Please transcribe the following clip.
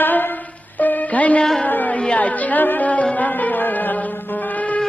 ကန္နာရချာ။